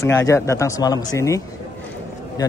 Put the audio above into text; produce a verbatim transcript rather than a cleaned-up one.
Sengaja datang semalam ke sini. Dan